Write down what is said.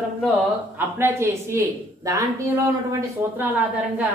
లో అప్లై చేసి దాంట్లో ఉన్నటువంటి సూత్రాల ఆధారంగా.